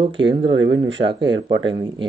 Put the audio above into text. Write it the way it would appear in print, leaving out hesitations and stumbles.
కేంద్ర రెవెన్యూ శాఖ ఏర్పాటైంది.